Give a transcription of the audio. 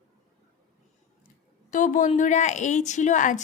তো বন্ধুরা, এই ছিল আজ।